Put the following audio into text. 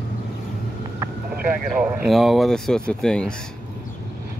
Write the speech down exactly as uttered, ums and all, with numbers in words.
And all other sorts of things.